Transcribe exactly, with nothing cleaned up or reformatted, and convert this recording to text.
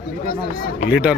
Litre.